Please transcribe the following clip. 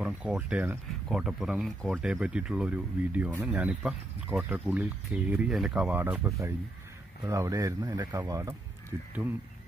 കോട്ടയാണ്. കോട്ടപ്പുറം കോട്ടയെ പറ്റിയിട്ടുള്ളൊരു വീഡിയോ ആണ്. ഞാനിപ്പോൾ കോട്ടക്കുള്ളിൽ കയറി അതിന്റെ കവാടമൊക്കെ കഴിഞ്ഞു. അപ്പോൾ അവിടെയായിരുന്നു അതിന്റെ കവാടം. ചുറ്റും.